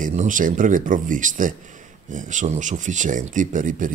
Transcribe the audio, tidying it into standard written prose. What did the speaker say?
Non sempre le provviste sono sufficienti per i